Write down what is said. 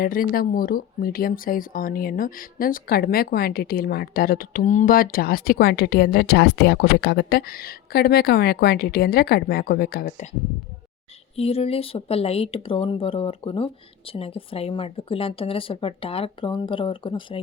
2ರಿಂದ 3 medium size onion. ನಾನು ಕಡಿಮೆ ಕ್ವಾಂಟಿಟಿಲಿ ಮಾಡ್ತಾ ಇರೋದು. ತುಂಬ ಜಾಸ್ತಿ ಕ್ವಾಂಟಿಟಿ ಅಂದರೆ ಜಾಸ್ತಿ ಹಾಕೋಬೇಕಾಗತ್ತೆ, ಕಡಿಮೆ ಕ್ವಾಂಟಿಟಿ ಅಂದರೆ ಕಡಿಮೆ ಹಾಕೋಬೇಕಾಗತ್ತೆ. ಈರುಳ್ಳಿ ಸ್ವಲ್ಪ ಲೈಟ್ ಬ್ರೌನ್ ಬರೋವರೆಗೂ ಚೆನ್ನಾಗಿ ಫ್ರೈ ಮಾಡಬೇಕು. ಇಲ್ಲಾಂತಂದರೆ ಸ್ವಲ್ಪ ಡಾರ್ಕ್ ಬ್ರೌನ್ ಬರೋವರೆಗೂ ಫ್ರೈ.